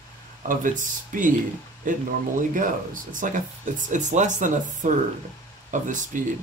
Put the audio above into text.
of its speed it normally goes. It's like it's less than a third of the speed.